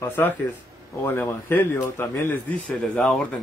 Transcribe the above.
Pasajes o el Evangelio también les dice, les da órdenes.